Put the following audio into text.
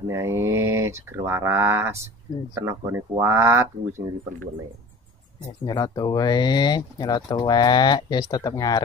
Ae seger waras, tenagane kuat, kuwi sing diperlune. Wis nyelot tuwe, nyelot tuwek, ya wis tetep ngarit.